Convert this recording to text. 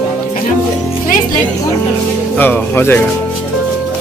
Flashlight on करो। Oh, हो जाएगा।